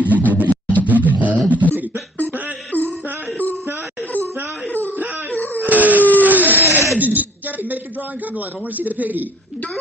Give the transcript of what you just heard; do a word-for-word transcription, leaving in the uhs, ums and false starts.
Piggy. Jeffy, make your drawing come to life. I want to see the piggy.